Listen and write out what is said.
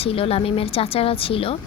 ছিল, লামিমের চাচারা ছিল।